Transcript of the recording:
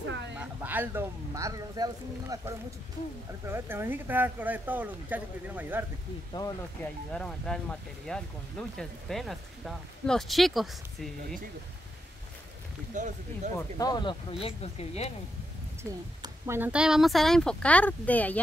Baldo, Marlon, no sé, algo así, no me acuerdo mucho. Ahora te imagino que te vas a acordar de todos los muchachos que vinieron a ayudarte. Y todos los que ayudaron a traer el material con luchas y penas. Los chicos. Sí. Los chicos. Y todos los y por todos los proyectos que vienen. Sí. Bueno, entonces vamos a enfocar de allá.